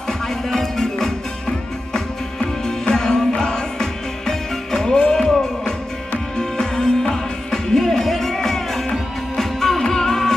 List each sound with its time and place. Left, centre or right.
0.5 s music: centre
2.9 s music: centre
6.3 s music: centre